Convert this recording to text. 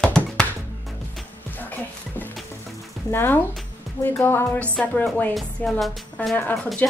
Okay. Now we go our separate ways. يلا أنا اخذ جهة.